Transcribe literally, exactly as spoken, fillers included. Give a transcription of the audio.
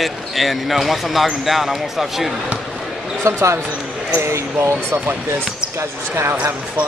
And, you know, once I'm knocking them down, I won't stop shooting. Sometimes in A A U ball and stuff like this, guys are just kind of out having fun.